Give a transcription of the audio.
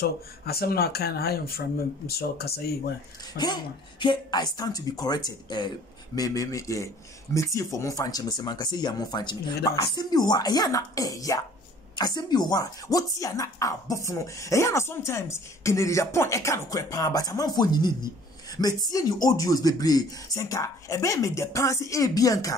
So asɛm no aka na ha yɛ mframa mu, mesrɛ wo kasa yie wa. Hwɛ, I stand to be corrected. Me tie fo, mo mfa nkyɛn me sɛ mankasa yi a, mo mfa nkyɛn me. But asɛm bi wɔ hɔ a ɛyɛ na ɛyɛ asɛm bi wɔ hɔ a wote a na abofono ɛyɛ na sometimes Kennedy Agyapong ɛka nokorɛ paa, but amanfoɔ nyini nni. Metie ne audios bebree sɛ nka ɛbɛyɛ me dɛ paa sɛ ebi anka.